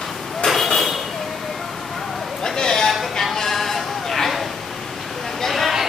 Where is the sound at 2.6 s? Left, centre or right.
Centre.